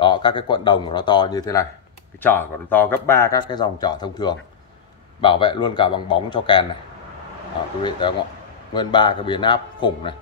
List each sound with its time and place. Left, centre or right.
0.0 s speech: centre
7.8 s speech: centre